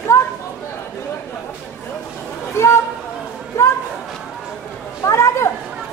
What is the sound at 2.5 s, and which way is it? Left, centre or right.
Chatter, left.